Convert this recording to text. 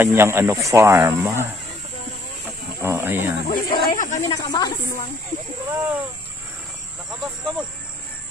Kanyang ano farm. Oh, ayan. Kami nakamas.